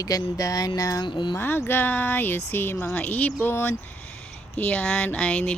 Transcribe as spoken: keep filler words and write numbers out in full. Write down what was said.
Ganda ng umaga. You see mga ibon. Yan ay.